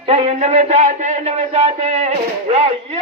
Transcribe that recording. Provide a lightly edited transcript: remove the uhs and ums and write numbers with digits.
என்ன பேசாதே, என்ன பேசாதே.